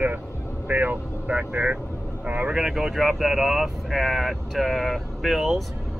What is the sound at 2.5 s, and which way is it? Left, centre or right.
Speech, centre.